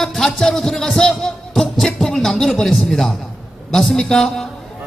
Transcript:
가짜로 들어가서 독재법을 만들어 버렸습니다. 맞습니까?